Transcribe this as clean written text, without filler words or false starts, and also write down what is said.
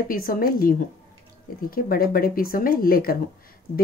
पीसों में ली हूँ। ये देखिए बड़े बड़े पीसों में लेकर हूँ।